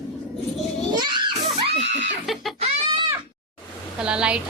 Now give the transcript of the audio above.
Ka la light.